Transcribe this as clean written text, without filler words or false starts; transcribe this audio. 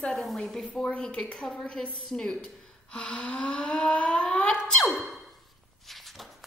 Suddenly, before he could cover his snoot, ah-choo!